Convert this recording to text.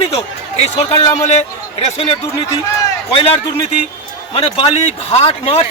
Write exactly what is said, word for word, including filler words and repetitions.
তো এই সরকারের আমলে রেশনের দুর্নীতি, কয়লার দুর্নীতি, মানে বালি ঘাট মাঠ।